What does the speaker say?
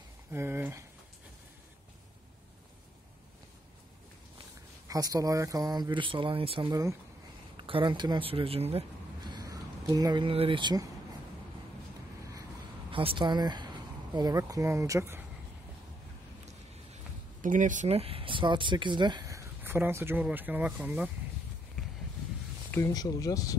Hastalığa yakalanan, virüs alan insanların karantina sürecinde bulunabilmeleri için hastane olarak kullanılacak. Bugün hepsini saat 8'de Fransa Cumhurbaşkanı Macron'dan duymuş olacağız.